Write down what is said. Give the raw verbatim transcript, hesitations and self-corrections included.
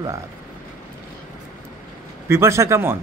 পিপাসা কেমন?